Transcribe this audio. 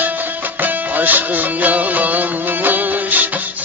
Aşkın yalanmış.